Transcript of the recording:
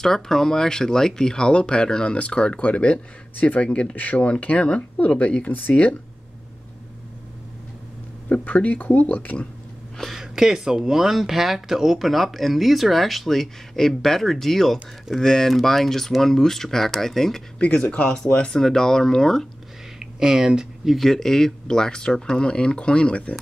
Star promo. I actually like the holo pattern on this card quite a bit. See if I can get it to show on camera. A little bit you can see it. But pretty cool looking. Okay, so one pack to open up, and these are actually a better deal than buying just one booster pack, I think, because it costs less than $1 more, and you get a Black Star promo and coin with it.